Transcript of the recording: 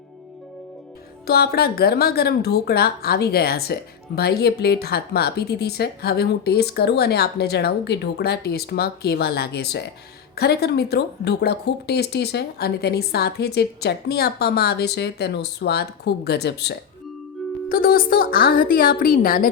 તો આપણા ગરમા ગરમ ઢોકળા આવી ગયા છે. ભાઈએ પ્લેટ હાથમાં આપી દીધી છે. હવે હું ટેસ્ટ કરું અને આપને જણાવું કે ઢોકળા ટેસ્ટમાં કેવા લાગે છે. ખરેખર મિત્રો, ઢોકળા ખૂબ ટેસ્ટી છે અને તેની સાથે જે ચટણી આપવામાં આવે છે તેનો સ્વાદ ખૂબ ગજબ છે. તો દોસ્તો, આ હતી આપણી નાનકડી.